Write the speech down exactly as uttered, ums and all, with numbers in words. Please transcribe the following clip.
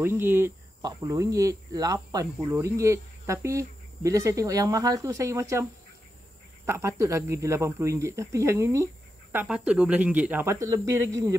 Ringgit, empat puluh ringgit, lapan puluh ringgit. Tapi bila saya tengok yang mahal tu, saya macam tak patut harga dia lapan puluh ringgit. Tapi yang ini tak patut dua belas ringgit. Ha, patut lebih lagi ni.